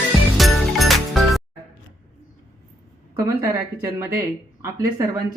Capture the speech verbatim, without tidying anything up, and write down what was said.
कमलतारा किचनमध्ये आपले सर्वांचे.